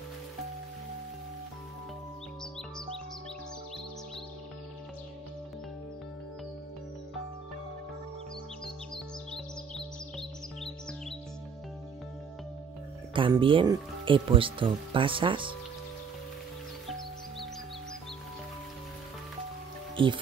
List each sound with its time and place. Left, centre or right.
8.6 s music: centre
13.1 s speech: centre
20.0 s speech: centre